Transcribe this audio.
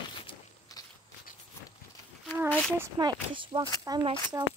I just might just walk by myself.